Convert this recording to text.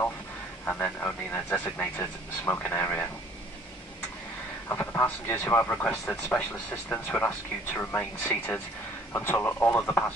And then only in a designated smoking area. And for the passengers who have requested special assistance, we'd ask you to remain seated until all of the passengers.